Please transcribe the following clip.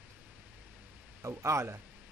أو أعلى.